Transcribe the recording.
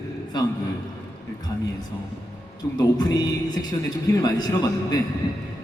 사운드를 가미해서 조금 더 오프닝 섹션에 좀 힘을 많이 실어봤는데.